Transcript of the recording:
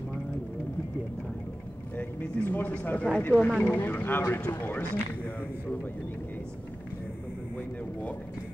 ม้าหรือขี้เกียจถ่าย He means these horses are very different from your average horse. They are sort of a unique case because of the way they walk.